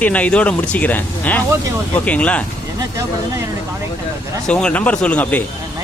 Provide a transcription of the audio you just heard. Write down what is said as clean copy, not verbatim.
நான் இதோட முடிச்சுக்கிறேன். ஓகே. ஓகேங்களா? என்ன தேவைப்படுதுன்னா என்னுடைய கான்டாக்ட் நம்பர் தரேன். ஸோ உங்கள் நம்பர் சொல்லுங்கள் அப்படியே.